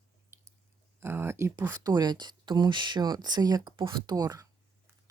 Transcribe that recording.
І повторять, тому що це як повтор.